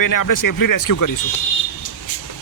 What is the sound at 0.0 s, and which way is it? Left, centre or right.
Speech, left.